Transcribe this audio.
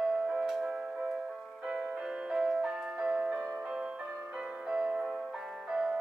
(no speech)